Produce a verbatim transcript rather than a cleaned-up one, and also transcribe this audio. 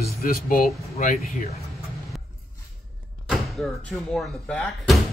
Is this bolt right here. There are two more in the back.